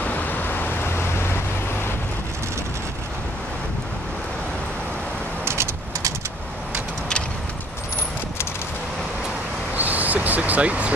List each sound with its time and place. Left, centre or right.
0.0 s vehicle: left
5.4 s vehicle: right
9.8 s a sound: right